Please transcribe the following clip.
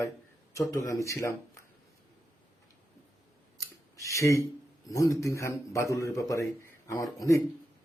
চট্টগ্রামে ছিলাম। সেই মঈনুদ্দিন খান বাদলের ব্যাপারে আমার অনেক